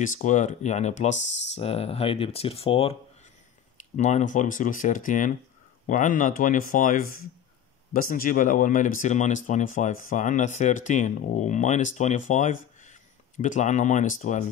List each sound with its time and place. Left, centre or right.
0.0 s speech: left